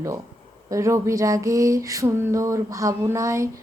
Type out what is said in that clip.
রবিরাগে সুন্দর ভাবনায়।